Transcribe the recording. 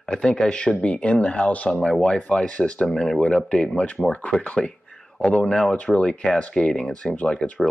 I think I should be in the house on my Wi-Fi system and it would update much more quickly. Although now it's really cascading. It seems like it's